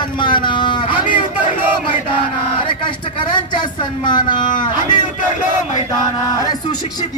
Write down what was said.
सन्मानात आम्ही उतरलो मैदानात. अरे कष्टकऱ्यांच्या सन्मानात आम्ही उतरलो मैदानात. अरे सुशिक्षित.